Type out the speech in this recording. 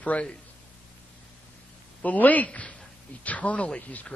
Praised. The length, eternally He's great.